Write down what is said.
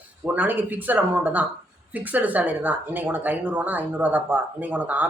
ஒரு நாளைக்கு fixed amount தான், ஃபிக்ஸடு சேலரி தான். இன்றைக்கி உனக்கு 500 ரூவானா 500 ரூவா தான்ப்பா, இன்றைக்கி உனக்கு.